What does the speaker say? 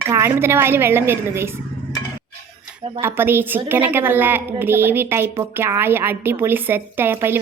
കാണുമ്പോൾ തന്നെ വായിൽ വെള്ളം വരുന്നു ഗൈസ്. അപ്പോൾ അത് ഈ ചിക്കനൊക്കെ നല്ല ഗ്രേവി ടൈപ്പൊക്കെ ആയി അടിപൊളി സെറ്റായി. അപ്പോൾ അതിൽ.